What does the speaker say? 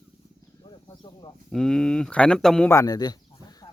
ขายนำแต่หมู่บ้านเนี่ยติ